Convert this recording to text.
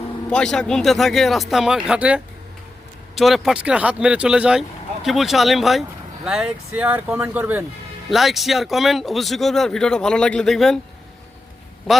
পয়সা গুনতে থাকে রাস্তা ঘাটে, চোরে ফটকে হাত মেরে চলে যায়। কি বলছো আলিম ভাই? Like share comment করবেন। Like share comment অবশ্যই করবেন, আর ভিডিওটা ভালো লাগলে দেখবেন।